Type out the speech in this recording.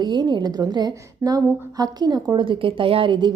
ಏನು ಹೇಳಿದ್ರು ಅಂದರೆ, ನಾವು ಅಕ್ಕಿನ ಕೊಡೋದಕ್ಕೆ ತಯಾರಿದ್ದೀವಿ.